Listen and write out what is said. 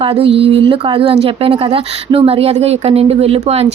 కాదు, ఈ ఇల్లు కాదు అని చెప్పాను కదా, నువ్వు మర్యాదగా ఇక్కడ నుండి వెళ్ళిపో అని.